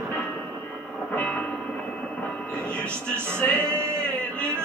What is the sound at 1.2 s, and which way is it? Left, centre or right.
Train, left.